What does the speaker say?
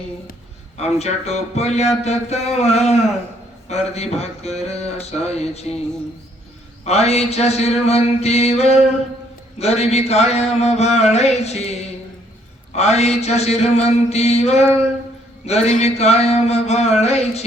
आमच्या टोपल्यात तवा अर्धी भाकर असायची. आईच्या श्रीमंतीवर गरिबी कायम भाळायची. आईच्या श्रीमंतीवर गरिबी कायम भाळायची.